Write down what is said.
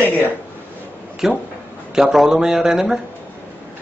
रहेंगे यहाँ। क्यों, क्या प्रॉब्लम है यहाँ रहने में?